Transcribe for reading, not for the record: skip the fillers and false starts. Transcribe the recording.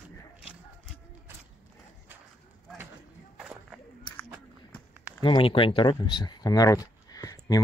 Но мы никуда не торопимся. Там народ мимо.